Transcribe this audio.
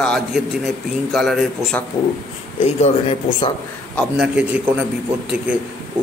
আজকের দিনে পিঙ্ক কালারের পোশাক পরুন। এই ধরনের পোশাক আপনাকে যে কোনো বিপদ থেকে।